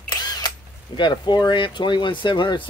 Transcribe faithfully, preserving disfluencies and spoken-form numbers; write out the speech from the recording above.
We got a four amp twenty-one seven hundred.